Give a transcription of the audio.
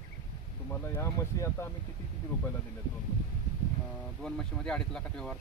तुम्हाला ह्या म्हशी आता आम्ही किती किती रुपयाला दिल्या दोन म्हशी? दोन म्हशीमध्ये 2.5 लाखात व्यवहार.